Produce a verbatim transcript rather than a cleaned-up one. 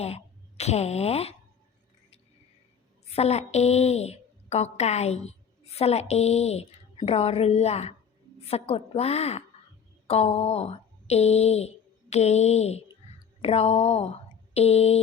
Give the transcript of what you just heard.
แข สระเอ กอไก่ สระเอ รอเรือ สะกดว่า กอ เอ เก รอ เอ